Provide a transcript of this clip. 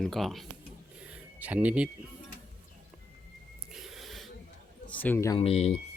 ก็ ชันนิดๆ ซึ่งยังมี